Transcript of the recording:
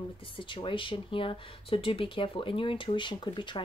with the situation here. So do be careful. And your intuition could be trying